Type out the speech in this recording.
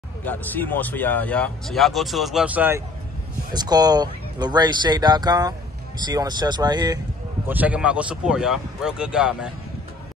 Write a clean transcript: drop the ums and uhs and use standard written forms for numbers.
Got the sea moss for y'all, y'all. So y'all go to his website. It's called LarayShay.com. You see it on the chest right here. Go check him out. Go support, y'all. Real good guy, man.